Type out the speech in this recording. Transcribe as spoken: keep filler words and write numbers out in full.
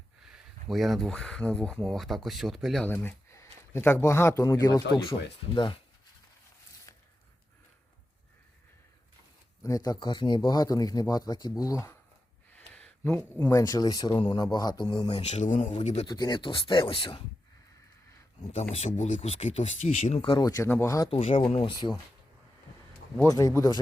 Бо я на двох, на двох мовах так ось отпиляли ми. Не так багато, ну діло в тому, що. Да. Не так не багато, ну їх не багато так і було. Ну, уменшили все одно, набагато ми уменшили. Воно вроді би тут і не товсте ось. Ну, там ось були куски товстіші. Ну, коротше, набагато вже воно ось. Можна і буде вже.